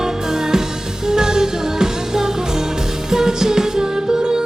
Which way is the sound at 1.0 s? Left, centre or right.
Right.